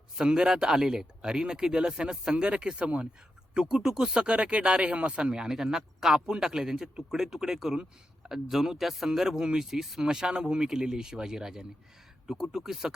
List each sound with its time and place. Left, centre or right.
0.2 s speech: centre